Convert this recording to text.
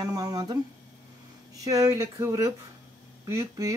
Yanıma almadım. Şöyle kıvırıp büyük büyük.